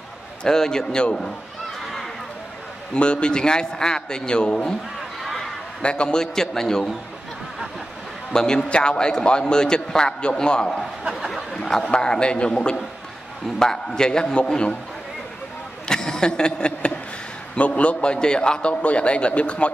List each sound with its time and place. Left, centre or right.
0.4 s a man's voice: centre
2.9 s a man's voice: centre
5.2 s a sound: centre
5.8 s a man's voice: left
8.3 s a man's voice: centre
11.1 s speech: centre
11.5 s a man's voice: centre
15.9 s a sound: centre
17.6 s a man's voice: left